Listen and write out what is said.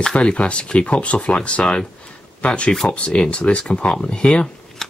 It's fairly plasticky, pops off like so. Battery pops into this compartment here.